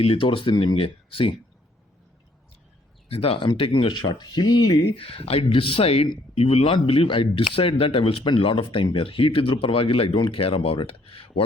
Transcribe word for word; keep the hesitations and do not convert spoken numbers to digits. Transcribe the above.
ಇಲ್ಲಿ ತೋರಿಸ್ತೀನಿ ನಿಮಗೆ. ಸಿ, ಆಯಿತಾ? I'm taking a shot. ಇಲ್ಲಿ I decide, you will not believe, I decide that I will spend lot of time here. Heat ಇದ್ರೂ ಪರವಾಗಿಲ್ಲ, I don't care about it.